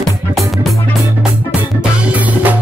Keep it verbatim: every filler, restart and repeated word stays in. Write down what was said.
(no speech)